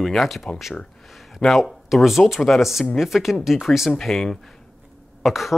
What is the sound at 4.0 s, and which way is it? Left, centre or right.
Speech, centre.